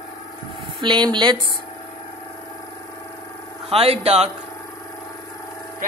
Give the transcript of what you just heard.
Flamelets, high dark.